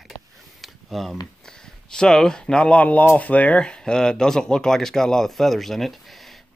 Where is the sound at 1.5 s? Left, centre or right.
Centre.